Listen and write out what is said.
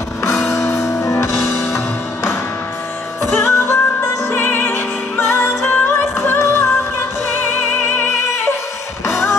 두 번 다시 마주할 수 없겠지.